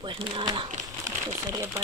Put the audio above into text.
Pues nada, esto sería para